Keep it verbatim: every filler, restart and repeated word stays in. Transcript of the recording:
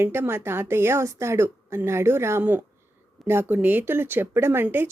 వెంట మా తాతయ్య వస్తాడు అన్నాడు రాము. నాకు నీతులు చెప్పడం అంటే.